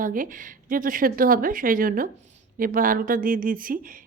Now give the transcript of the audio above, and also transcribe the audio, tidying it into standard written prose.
আগে, যেহেতু সেদ্ধ হবে সেই জন্য। এবার আলুটা দিয়ে দিচ্ছি।